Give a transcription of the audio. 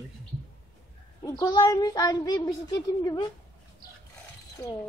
Kolaymış, aynı benim bisikletim gibi.